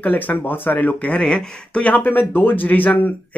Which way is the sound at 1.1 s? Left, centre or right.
Centre.